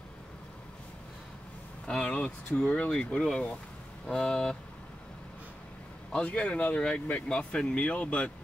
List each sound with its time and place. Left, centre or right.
1.9 s speech: centre
6.1 s speech: centre